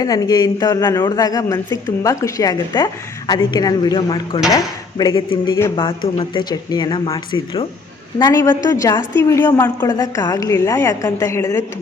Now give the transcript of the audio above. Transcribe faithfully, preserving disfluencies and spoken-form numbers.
ನನಗೆ ಇಂಥವ್ರನ್ನ ನೋಡಿದಾಗ ಮನಸ್ಸಿಗೆ ತುಂಬ ಖುಷಿ ಆಗುತ್ತೆ. ಅದಕ್ಕೆ ನಾನು ವಿಡಿಯೋ ಮಾಡಿಕೊಂಡೆ. ಬೆಳಗ್ಗೆ ತಿಂಡಿಗೆ ಬಾತು ಮತ್ತು ಚಟ್ನಿಯನ್ನು ಮಾಡಿಸಿದ್ರು. ನಾನಿವತ್ತು ಜಾಸ್ತಿ ವಿಡಿಯೋ ಮಾಡ್ಕೊಳ್ಳೋದಕ್ಕಾಗಲಿಲ್ಲ, ಯಾಕಂತ ಹೇಳಿದ್ರೆ.